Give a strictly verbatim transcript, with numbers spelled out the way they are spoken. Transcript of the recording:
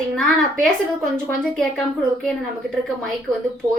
நான் பேசுறது கொஞ்சம் கொஞ்சம் கேட்காம கூட இருக்கு. ஏன்னா நம்மக்கிட்ட இருக்க மைக் வந்து போய்.